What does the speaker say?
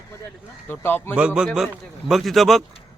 तो टॉप. बघ बघ बघ बघ, तिथं बघ.